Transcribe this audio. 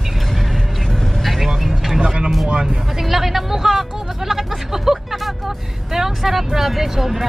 Ang laki ng mukha niya. Kasing laki ng mukha ko. Mas malaki pa sa mukha ko. Pero ang sarap, grabe, sobra.